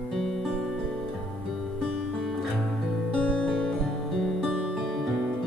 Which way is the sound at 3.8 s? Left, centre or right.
Centre.